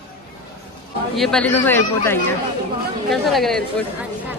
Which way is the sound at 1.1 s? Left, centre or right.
Centre.